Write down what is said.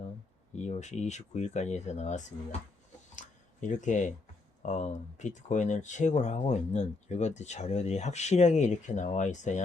2월 29일까지 해서 나왔습니다. 이렇게 비트코인을 채굴하고 있는 이것들 자료들이 확실하게 이렇게 나와 있어야.